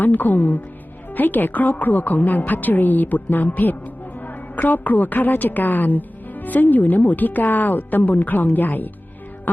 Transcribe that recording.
มั่นคง ให้แก่ครอบครัวของนางพัชรีบุตรน้ำเพชร ครอบครัวข้าราชการ ซึ่งอยู่ณหมู่ที่ 9 ตำบลคลองใหญ่